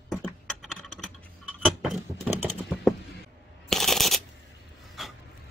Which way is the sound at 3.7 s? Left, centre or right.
Centre.